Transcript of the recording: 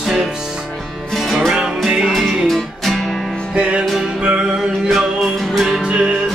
Shifts around me and burn your bridges.